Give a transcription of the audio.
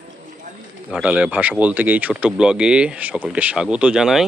ঘাটালের ভাসাপোল থেকে এই ছোট্ট ব্লগে সকলকে স্বাগত জানাই।